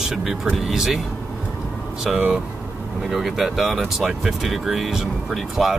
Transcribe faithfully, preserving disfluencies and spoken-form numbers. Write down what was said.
Should be pretty easy. So I'm gonna go get that done. It's like fifty degrees and pretty cloudy.